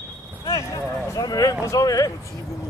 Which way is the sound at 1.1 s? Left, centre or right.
Left.